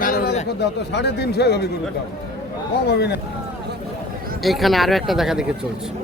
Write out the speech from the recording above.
তো 350 হবে গরুর দাম, কম হবে না। এখানে আরো একটা দেখা দেখি চলছে।